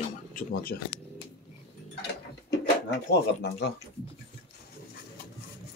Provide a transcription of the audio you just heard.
ちょっと待って。な、怖かったんか。